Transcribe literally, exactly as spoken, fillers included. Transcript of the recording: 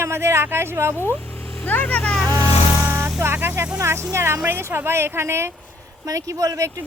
আমাদের আকাশ বাবু। তো আকাশ এখনো আসেনি, আর আমরা এই যে সবাই এখানে মানে কি বলবো একটু।